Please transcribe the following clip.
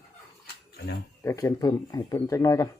อันยัง เดี๋ยวเขียนเพิ่มให้เพิ่มจักหน่อยก่อน